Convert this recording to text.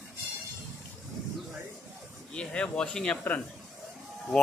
ये है washing apron.